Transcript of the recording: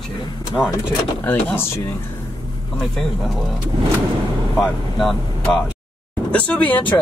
Cheating? No, you're cheating. I think he's cheating. How many fingers am I holding up? 5. None. This would be interesting.